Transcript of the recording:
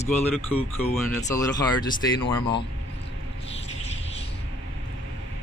Go a little cuckoo and it's a little hard to stay normal.